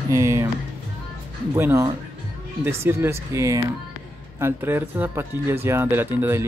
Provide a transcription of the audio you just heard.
Bueno, decirles que al traer estas zapatillas ya de la tienda de